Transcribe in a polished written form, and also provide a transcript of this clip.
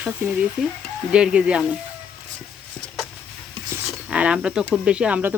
চিনি দিয়েছি 1.5 কেজি আমে। আর আমরা তো খুব বেশি, আমরা তো।